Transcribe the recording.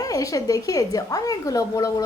এসে দেখি যে অনেকগুলো বড় বড়।